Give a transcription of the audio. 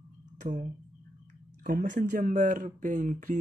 तो combustion chamber पे increase.